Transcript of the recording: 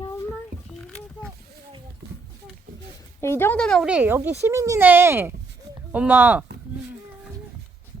이 정도면 우리 여기 시민이네. 엄마.